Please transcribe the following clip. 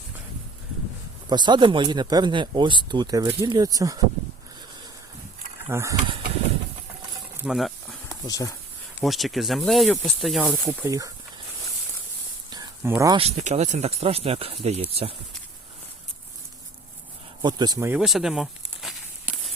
Посадимо її, напевне, ось тут еверілію цю. У мене вже горщики з землею постояли, купа їх. Мурашники, але це не так страшно, як здається. От ось ми її висадимо.